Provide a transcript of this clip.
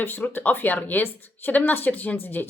Wśród ofiar jest 17 tysięcy dzieci.